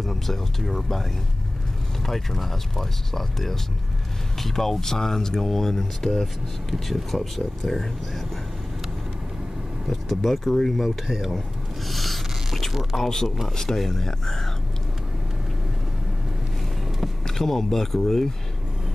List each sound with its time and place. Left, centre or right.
0.0 s speech: centre
2.0 s speech: centre
6.7 s speech: centre
9.8 s speech: centre
11.9 s a sound: centre
12.9 s speech: centre
17.3 s speech: centre